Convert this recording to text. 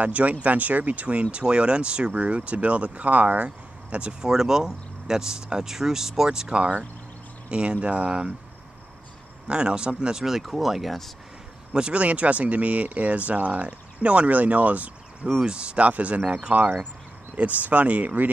A joint venture between Toyota and Subaru to build a car that's affordable, that's a true sports car, and I don't know, something that's really cool, I guess. What's really interesting to me is no one really knows whose stuff is in that car. It's funny reading.